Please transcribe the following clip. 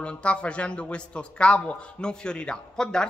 Volontà facendo questo scavo non fiorirà. Può darsi.